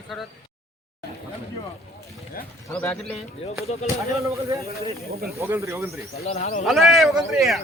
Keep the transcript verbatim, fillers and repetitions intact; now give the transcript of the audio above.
ઓગણત્રીસ, ઓગણત્રીસ, હાલે ઓગણત્રીસ.